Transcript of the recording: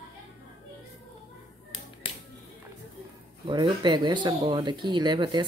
Agora, eu pego essa borda aqui e levo até.